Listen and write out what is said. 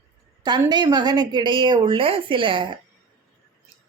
தந்தை மகனுக்கிடையே உள்ள சில.